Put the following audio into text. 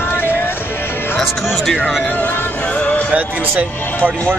That's Coues deer hunting. Got anything to say? Parting words?